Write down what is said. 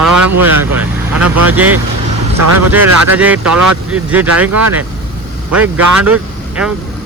ટોલવાળા બહુ હેરાન કરે. અને પછી જે સવારે પછી રાતે જે ટોલવા જે ડ્રાઇવિંગ કરે ને ભાઈ, ગાંડું એમ.